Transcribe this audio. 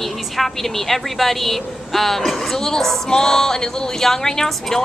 He's happy to meet everybody. He's a little small and a little young right now, so we don't